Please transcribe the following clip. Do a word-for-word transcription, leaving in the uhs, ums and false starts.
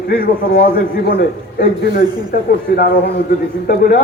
ত্রিশ বছর ওয়াজের জীবনে একদিন ওই চিন্তা করছি না, আর ওখানে যদি চিন্তা করে।